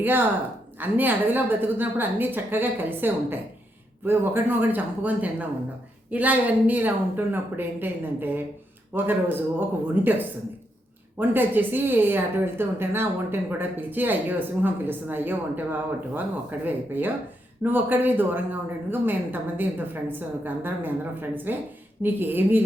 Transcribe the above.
ఇక అన్నీ అడవిలో బతుకుతున్నప్పుడు అన్నీ చక్కగా కలిసే ఉంటాయి. ఒకటినొకటి చంపుకొని తినడం ఉండవు. ఇలా ఇవన్నీ ఇలా ఉంటున్నప్పుడు ఏంటైందంటే ఒకరోజు ఒక ఒంటె వస్తుంది. ఒంటె వచ్చేసి అటు వెళ్తూ ఉంటేనే ఆ ఒంటెని కూడా పిలిచి, అయ్యో సింహం పిలుస్తుంది, అయ్యో ఒంటెవా ఒంటెవా, నువ్వు ఒక్కడివే అయిపోయావు, నువ్వు ఒక్కడివి దూరంగా ఉండేందుకు మేము ఇంతమంది ఇంత ఫ్రెండ్స్, అందరం మేము అందరం ఫ్రెండ్స్వే, నీకు ఏమీ.